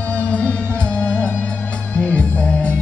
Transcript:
ายตา ที่แฟน